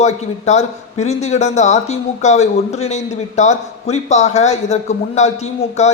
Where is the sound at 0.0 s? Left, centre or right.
Left.